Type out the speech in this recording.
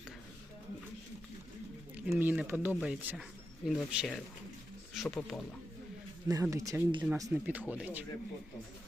Він мені не подобається. Він взагалі, що попало. Не годиться, він для нас не підходить.